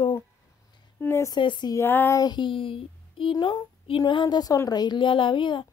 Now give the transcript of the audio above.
Necesidades y no dejan de sonreírle a la vida.